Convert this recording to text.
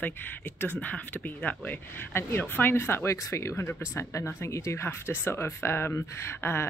It doesn't have to be that way. And, you know, fine if that works for you 100%. And I think you do have to sort of